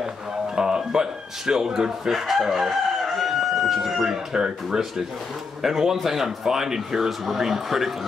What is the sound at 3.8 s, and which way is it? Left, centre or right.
Speech, centre.